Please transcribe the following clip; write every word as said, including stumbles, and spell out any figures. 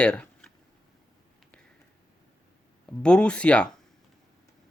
Borussia.